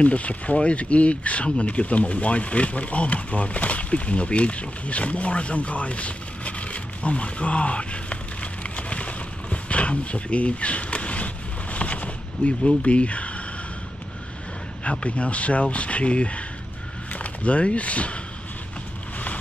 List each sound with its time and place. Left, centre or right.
0.0 s speech: left
14.9 s speech: left